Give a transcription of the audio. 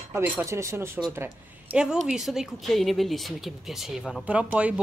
Vabbè, qua ce ne sono solo tre. E avevo visto dei cucchiaini bellissimi che mi piacevano, però poi boh,